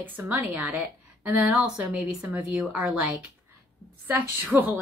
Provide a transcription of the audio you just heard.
Some money at it. And then also maybe some of you are like sexual.